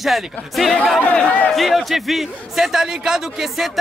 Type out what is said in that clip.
Angélica. Se liga, mano, que eu te vi. Cê tá ligado que cê tá.